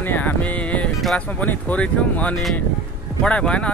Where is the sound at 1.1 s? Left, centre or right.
Centre.